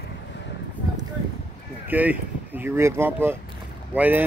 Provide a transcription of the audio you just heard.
Okay, here's your rear bumper, white end.